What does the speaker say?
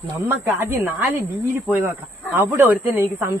നമ്മക്ക് ആദ്യം 4 ബിയിൽ പോയി നോക്കാം. അവിടെ ഒരുത്തന്നെ എനിക്ക് സംശയം.